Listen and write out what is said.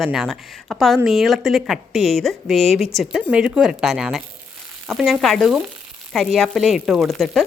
തന്നെയാണ്. അപ്പോൾ അത് നീളത്തിൽ കട്ട് ചെയ്ത് വേവിച്ചിട്ട് മെഴുക്ക് പുരട്ടാനാണ്. അപ്പോൾ ഞാൻ കടുകും കരിയാപ്പിലയും ഇട്ട് കൊടുത്തിട്ട്.